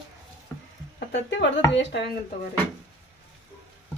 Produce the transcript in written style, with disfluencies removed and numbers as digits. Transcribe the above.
ಆ ತತ್ತಿ ಹೊಡೆದದ್ದು ವೇಸ್ಟ್ ಆಗಂಗಿಲ್ಲ ತಗೋರಿ.